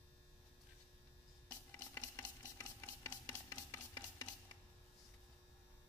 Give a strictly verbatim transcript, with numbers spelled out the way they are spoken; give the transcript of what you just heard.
(no speech)